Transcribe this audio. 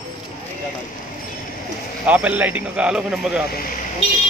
आप पहले लाइटिंग का लो, फिर नंबर कराता हूँ।